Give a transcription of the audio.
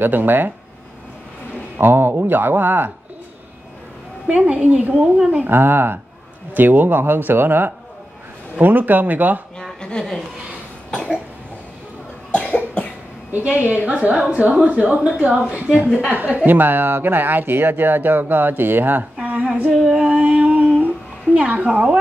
Từng bé. Ồ, uống giỏi quá ha. Bé này cái gì cũng uống hết em. À, chị uống còn hơn sữa nữa. Uống nước cơm thì cô. Chị chứ gì có sữa uống sữa, uống sữa uống nước cơm chứ. Nhưng mà cái này ai chỉ cho chị vậy ha? À, hồi xưa nhà khổ.